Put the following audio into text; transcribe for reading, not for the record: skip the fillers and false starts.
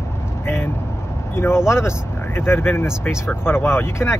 And you know, a lot of us that have been in this space for quite a while, you can